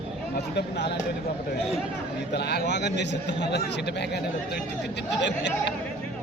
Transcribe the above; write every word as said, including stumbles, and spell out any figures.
అసలు నాలాంటి వాడిని పంపటమే. ఇతను ఆగమాగం చేసేస్తాం, మళ్ళీ చిట్ట ప్యాకాన్ని.